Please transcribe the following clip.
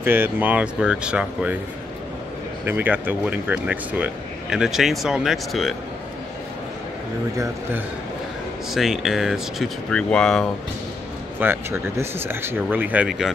Fed Mossberg Shockwave. Then we got the wooden grip next to it and the chainsaw next to it. And then we got the St. Ed's 223 Wild flat trigger. This is actually a really heavy gun.